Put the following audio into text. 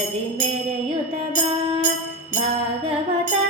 ಮೆರೆಯುತ ಬಾ ಭಾಗವತ.